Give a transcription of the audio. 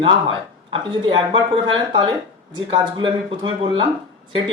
না হয়, আপনি যদি একবার করে ফেলেন তাহলে যে কাজগুলো আমি প্রথমে বললাম সেটি।